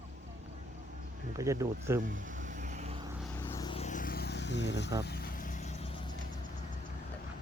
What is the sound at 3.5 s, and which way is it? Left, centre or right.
Vehicle, centre.